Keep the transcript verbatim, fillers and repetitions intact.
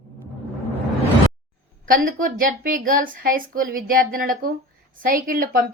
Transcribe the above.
Kandukur Z P girls high school విద్యార్థినులకు సైకిళ్లు పంపిణీ.